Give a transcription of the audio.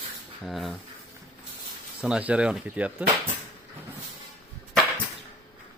Sinash jarayoni ketyapti.